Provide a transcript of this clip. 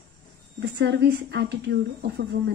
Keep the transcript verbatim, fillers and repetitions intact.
The service attitude of a woman.